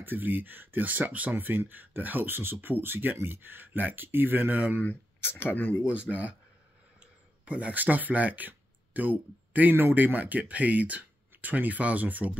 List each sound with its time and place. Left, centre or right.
0.0 s speech: right
1.3 s speech: right
4.7 s speech: left
6.1 s speech: centre
7.0 s speech: right